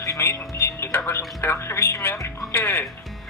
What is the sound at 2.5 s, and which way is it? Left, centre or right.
Speech, left.